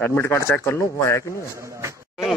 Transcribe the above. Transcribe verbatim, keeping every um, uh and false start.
Admit card check कर लूँ, वो है कि नहीं है।